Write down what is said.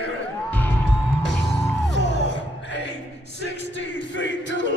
4, 8, 16 feet to the